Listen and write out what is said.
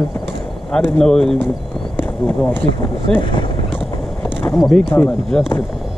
I didn't know it was on 50%. I'm trying to adjust it.